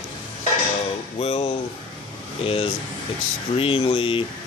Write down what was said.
So Will is extremely